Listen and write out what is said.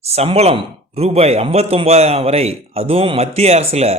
சம்பளம் ரூபாய் 59,000 வரை, அதுவும் மத்திய அரசில்.